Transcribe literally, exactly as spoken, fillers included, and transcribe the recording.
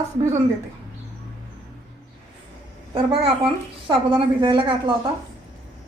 भिजून देते. तर बघा, आपण साबुदाणा भिजायला घातला होता.